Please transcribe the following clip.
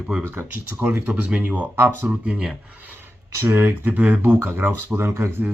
Czy cokolwiek to by zmieniło? Absolutnie nie. Czy gdyby Bułka grał w spodenkach